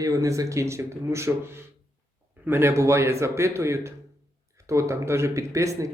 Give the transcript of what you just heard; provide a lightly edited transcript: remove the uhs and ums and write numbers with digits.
Його не закінчив, тому що мене буває запитують, хто там, навіть підписники.